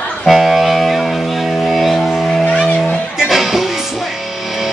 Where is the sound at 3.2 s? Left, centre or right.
Centre.